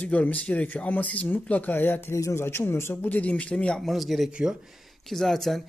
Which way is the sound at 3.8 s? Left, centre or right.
Centre.